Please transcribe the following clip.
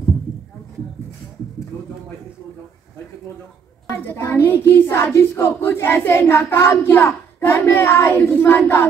जताने की साजिश को कुछ ऐसे नाकाम किया, घर में आए दुश्मन का।